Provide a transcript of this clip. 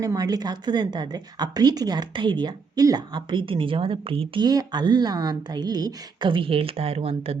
ಮಾಡಲಿಕ್ಕೆ ಆಗ್ತದೆ ಅಂತಾದರೆ ಆ ಪ್ರೀತಿಗೆ ಅರ್ಥ ಇದೆಯಾ? ಇಲ್ಲ. ಆ ಪ್ರೀತಿ ನಿಜವಾದ ಪ್ರೀತಿಯೇ ಅಲ್ಲ ಅಂತ ಇಲ್ಲಿ ಕವಿ ಹೇಳ್ತಾ ಇರುವಂಥದ್ದು.